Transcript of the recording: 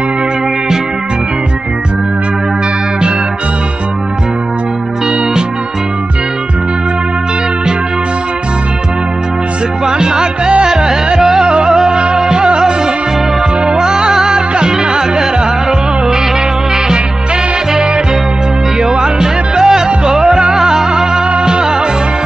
ዝግባና ቀረሮ ዋርካና ገራሮ የዋልንበት ጎራ።